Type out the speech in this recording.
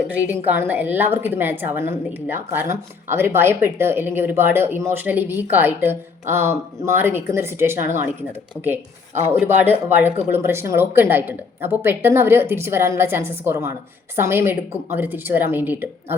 Reading കാണുന്ന എല്ലാവർക്കും ഇത് മാച്ച് ആവണം ഇല്ല. കാരണം അവർ ഭയപ്പെട്ട് അല്ലെങ്കിൽ ഒരുപാട് ഇമോഷണലി വീക്കായിട്ട് മാറി നിൽക്കുന്ന ഒരു സിറ്റുവേഷനാണ് കാണിക്കുന്നത്. ഓക്കെ, ഒരുപാട് വഴക്കുകളും പ്രശ്നങ്ങളും ഒക്കെ ഉണ്ടായിട്ടുണ്ട്. അപ്പോൾ പെട്ടെന്ന് അവർ തിരിച്ചു വരാനുള്ള ചാൻസസ് കുറവാണ്. സമയമെടുക്കും അവർ തിരിച്ചു വരാൻ വേണ്ടിയിട്ട്.